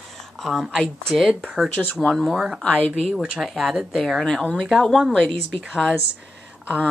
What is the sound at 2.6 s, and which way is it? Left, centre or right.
Speech, left.